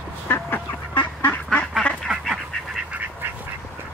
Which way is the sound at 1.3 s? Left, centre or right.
Left.